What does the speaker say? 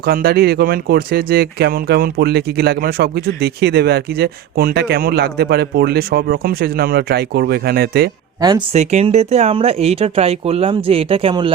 দোকানদারই recommend করছে যে কেমন কেমন পরলে কী কী লাগে, মানে সব কিছু দেখিয়ে দেবে আর কি, যে কোনটা কেমন লাগতে পারে পরলে সব রকম। সেজন্য আমরা ট্রাই করবো এখানেতে। অ্যান্ড সেকেন্ড ডেতে আমরা এইটা ট্রাই করলাম যে এটা কেমন।